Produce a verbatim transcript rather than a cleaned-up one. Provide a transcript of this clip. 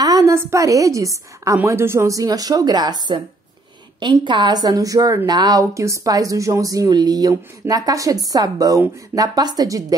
Ah, nas paredes! A mãe do Joãozinho achou graça. Em casa, no jornal que os pais do Joãozinho liam, na caixa de sabão, na pasta de